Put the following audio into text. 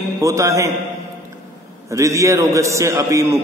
होता है। हृदय रोगस्य अपि।